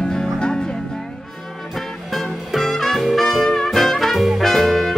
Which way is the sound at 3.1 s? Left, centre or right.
Centre.